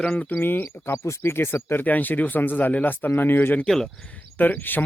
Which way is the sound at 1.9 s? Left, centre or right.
Left.